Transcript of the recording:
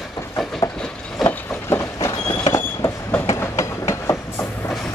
(no speech)